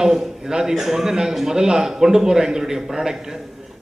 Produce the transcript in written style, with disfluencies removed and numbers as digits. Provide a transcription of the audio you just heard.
ஏதாவது இப்போ வந்து நாங்கள் முதல்ல கொண்டு போகிறோம் எங்களுடைய ப்ராடக்ட்டு.